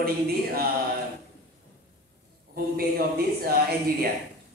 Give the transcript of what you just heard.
The home page of this NGDR.